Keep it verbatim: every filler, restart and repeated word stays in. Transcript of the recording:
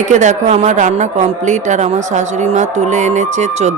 এদিকে দেখো আমার রান্না কমপ্লিট, আর আমার শাশুড়ি মা তুলে এনেছে।